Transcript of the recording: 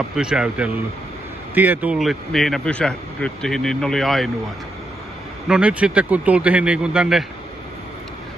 Pysäytellyt. Tietullit, mihin pysähdyttiin, niin ne oli ainoat. No nyt sitten kun tultiin niin kuin tänne.